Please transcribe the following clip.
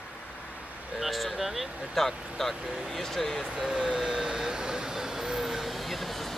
Na ściąganie? Tak. Jeszcze jest jednym ze